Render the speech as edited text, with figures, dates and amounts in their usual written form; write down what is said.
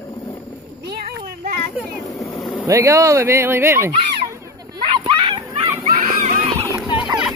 Bentley went by too. Let go of it, Bentley, Bentley. My turn, my turn.